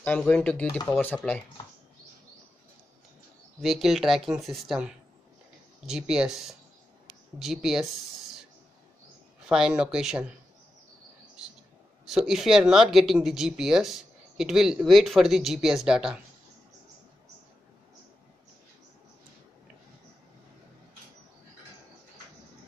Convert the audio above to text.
I am going to give the power supply. Vehicle tracking system, GPS, GPS find location. So if you are not getting the GPS, it will wait for the GPS data.